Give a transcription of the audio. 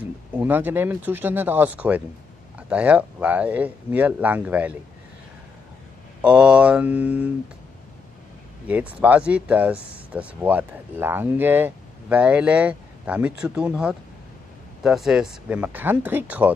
Unangenehmen Zustand nicht ausgehalten. Daher war er mir langweilig. Und jetzt weiß ich, dass das Wort Langeweile damit zu tun hat, dass es, wenn man keinen Trick hat,